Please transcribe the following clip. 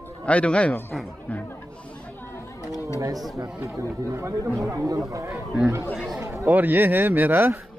Aidung ayo. और ये है मेरा।